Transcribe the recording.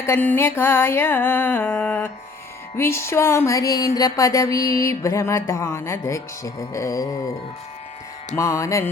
ಕನ್ಯಕಾಯ ವಿಶ್ವಾಮರೇಂದ್ರ ಪದವೀ ಭ್ರಮದಾನದಕ್ಷ. ಮಾನನ್.